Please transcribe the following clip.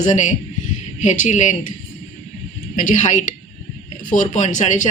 वजन आहे. ह्याची लेंथ म्हणजे हाईट 4.4.5.